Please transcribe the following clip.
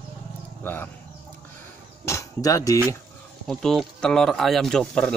Nah, jadi untuk telur ayam joper.